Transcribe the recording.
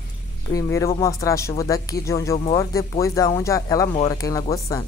Primeiro eu vou mostrar a chuva daqui de onde eu moro, depois da onde ela mora, que é em Lagoa Santa.